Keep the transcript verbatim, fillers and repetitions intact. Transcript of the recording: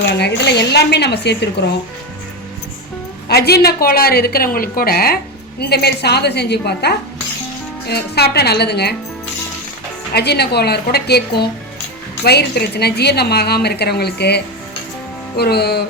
இதில் எல்லாமே நம்ம சேர்த்துருக்குறோம். அஜீரண கோளாறு இருக்கிறவங்களுக்கு கூட இந்தமாரி சாதம் செஞ்சு பார்த்தா சாப்பிட்டா நல்லதுங்க. அஜீரண கோளாறு கூட கேட்கும். வயிறு பிரச்சனை, ஜீரணமாகாமல் இருக்கிறவங்களுக்கு ஒரு.